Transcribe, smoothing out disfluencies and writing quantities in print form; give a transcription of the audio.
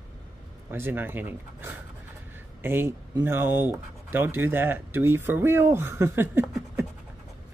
Why is it not hitting? 8, no, don't do that. 3 for real.